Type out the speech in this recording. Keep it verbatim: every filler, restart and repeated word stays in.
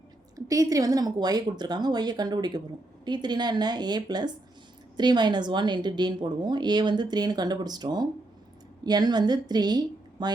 D three வந்து நமக்கு Y கொடுத்துருக்காங்க. ஒய்யை கண்டுபிடிக்க போகிறோம். டி த்ரீனா என்ன? A plus three minus one into டின்னு போடுவோம். ஏ வந்து த்ரீன்னு கண்டுபிடிச்சிட்டோம். என் வந்து த்ரீ.